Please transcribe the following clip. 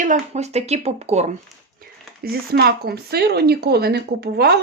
Ось такий попкорн зі смаком сиру, ніколи не купувала.